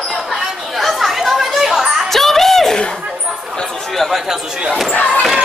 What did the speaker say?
这场运动会就有啦。救命！跳出去啊！快跳出去啊！